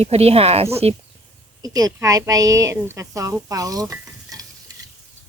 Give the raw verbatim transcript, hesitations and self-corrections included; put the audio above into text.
พอดีหาสิบ อีเจิดขายไปอันกับสองเป๋า